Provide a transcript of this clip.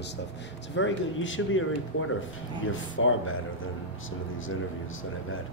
Stuff. It's very good. You should be a reporter. You're far better than some of these interviews that I've had.